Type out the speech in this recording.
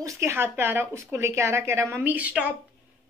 उसके हाथ पे आ रहा, उसको लेके आ रहा, कह रहा मम्मी स्टॉप।